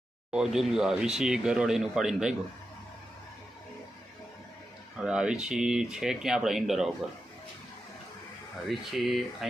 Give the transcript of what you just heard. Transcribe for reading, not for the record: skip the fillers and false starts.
તો જોઈ લ્યો, આ વીસી ગરોળીને ઉપાડીને ભાગ્યો. હવે આ વીછી છે ક્યાં આપણા ઈંડોરા ઉપર? આ વીછી.